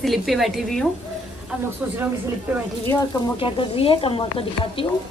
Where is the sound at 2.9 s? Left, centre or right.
Centre.